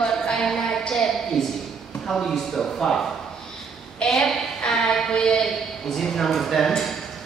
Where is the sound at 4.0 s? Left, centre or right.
Centre.